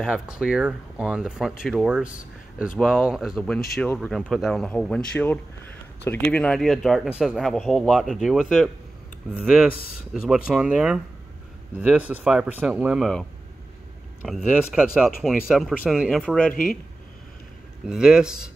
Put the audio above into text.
Have clear on the front two doors as well as the windshield. We're going to put that on the whole windshield. So to give you an idea, darkness doesn't have a whole lot to do with it. This is what's on there. This is 5% Limo. This cuts out 27% of the infrared heat. This